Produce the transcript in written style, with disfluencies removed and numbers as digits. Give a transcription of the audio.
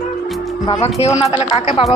বাবা খেও না, তাহলে কাকে বাবা?